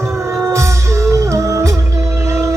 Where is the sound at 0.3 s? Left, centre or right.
Right.